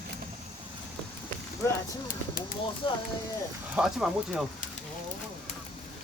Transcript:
왜 아침 못 먹었어? 아니. 아침 안 먹지, 형.